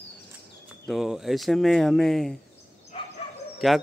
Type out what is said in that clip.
तो ऐसे में हमें क्या।